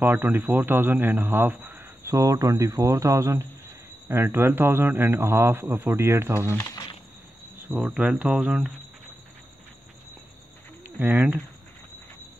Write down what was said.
For 24,000 and a half. So 24,000 and 12,000 and a half, 48,000. So 12,000 and